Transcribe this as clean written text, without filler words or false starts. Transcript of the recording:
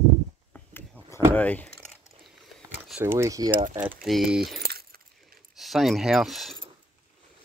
Okay, so we're here at the same house.